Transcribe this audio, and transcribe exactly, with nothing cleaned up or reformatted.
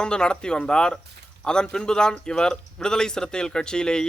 நடத்தி வந்தார். அதன் பின்புதான் இவர் விடுதலை சிறுத்தைகள் கட்சியிலேயே.